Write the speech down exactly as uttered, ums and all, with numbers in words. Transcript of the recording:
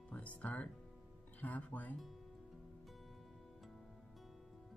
But start halfway.